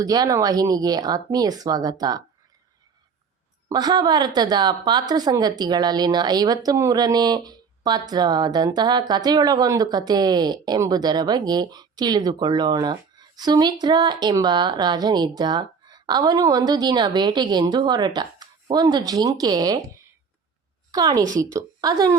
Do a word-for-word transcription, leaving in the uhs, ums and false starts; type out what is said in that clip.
ಧ್ಯಾನ ವಾಹಿನಿಗೆ ಆತ್ಮೀಯ ಸ್ವಾಗತ. ಮಹಾಭಾರತದ ಪಾತ್ರ ಸಂಗತಿಗಳಲ್ಲಿನ ಐವತ್ತ ಮೂರನೇ ಪಾತ್ರವಾದಂತಹ ಕಥೆಯೊಳಗೊಂದು ಕತೆ ಎಂಬುದರ ಬಗ್ಗೆ ತಿಳಿದುಕೊಳ್ಳೋಣ. ಸುಮಿತ್ರ ಎಂಬ ರಾಜನಿದ್ದ. ಅವನು ಒಂದು ದಿನ ಬೇಟೆಗೆಂದು ಹೊರಟ. ಒಂದು ಜಿಂಕೆ ಕಾಣಿಸಿತು. ಅದನ್ನು.